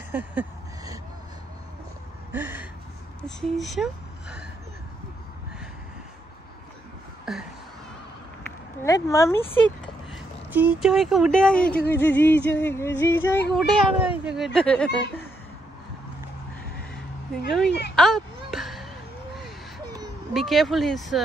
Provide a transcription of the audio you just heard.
Shisho. Let mommy sit. ජීජෝ එක උඩ යයි එතකොට ජීජෝ එක උඩ යනවා එතකොට. Going up. Be careful his.